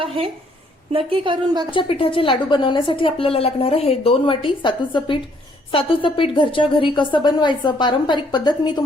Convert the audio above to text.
आहे, नक्की करून बघा. पिठाचे लाडू बनवण्यासाठी आपल्याला लागणार आहे 2 वाटी सातूचं पीठ. सातूचं पीठ घरच्या घरी कसं बनवायचं, पारंपरिक पद्धत मी.